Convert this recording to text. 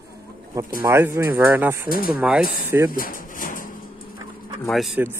Quanto mais o inverno afunda, mais cedo. Mais cedo.